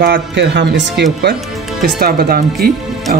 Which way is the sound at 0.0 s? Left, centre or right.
Right.